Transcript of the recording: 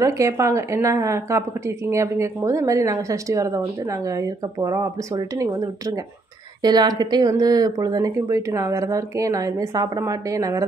கேட்பாங்க, என்ன காப்பு கட்டியிருக்கீங்க அப்படின்னு கேட்கும்போது, இந்த மாதிரி நாங்கள் சஷ்டி விரதம் வந்து நாங்கள் இருக்க போகிறோம் அப்படின்னு சொல்லிட்டு நீங்கள் வந்து விட்டுருங்க. எல்லார்கிட்டையும் வந்து பொழுதன்னைக்கும் போயிட்டு நான் விரதம் இருக்கேன், நான் எதுவுமே சாப்பிட மாட்டேன், நான் விரதம்.